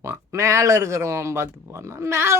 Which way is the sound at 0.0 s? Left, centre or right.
Right.